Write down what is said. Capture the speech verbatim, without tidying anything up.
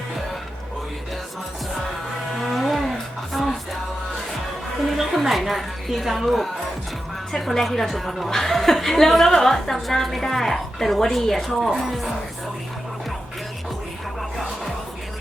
โอ้ อ้าว คนนี้ต้องคนไหนน่ะดีจังลูก ใช่คนแรกที่เราชมกันหรอ แล้วแล้วแบบว่าจำหน้าไม่ได้อะแต่รู้ว่าดีอะชอบ